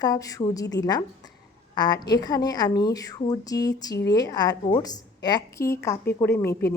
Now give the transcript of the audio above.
Cup সুজি দিলাম। আর এখানে আমি সুজি, চিড়ে আর ওটস একই কাপে করে মেপে।